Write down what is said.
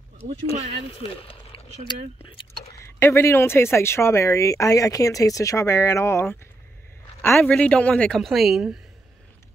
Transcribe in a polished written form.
What you want to add to it? Sugar? It really don't taste like strawberry. I can't taste the strawberry at all. I really don't want to complain.